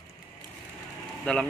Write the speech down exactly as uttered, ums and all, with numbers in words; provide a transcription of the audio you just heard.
Dalamnya.